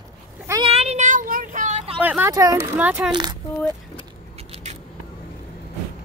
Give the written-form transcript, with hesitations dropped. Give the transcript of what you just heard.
And I did not work how I thought. Wait, my turn. My turn. Do it.